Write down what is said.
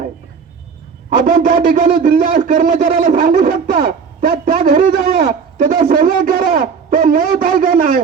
आपण त्या ठिकाणी जिल्हा कर्मचाऱ्याला सांगू शकता, त्या त्या घरी जावा, त्याचा सर्वे करा, तो मयत आहे का नाही.